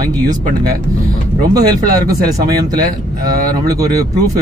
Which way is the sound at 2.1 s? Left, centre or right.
Centre.